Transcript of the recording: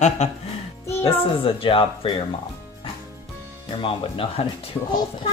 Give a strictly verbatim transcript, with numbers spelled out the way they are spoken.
This is a job for your mom. Your mom would know how to do all this.